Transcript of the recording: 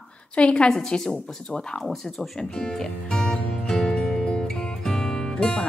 所以一开始其实我不是做陶，我是做选品店。我本来。